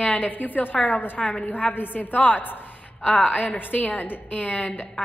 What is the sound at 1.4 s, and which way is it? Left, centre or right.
A woman's voice, left.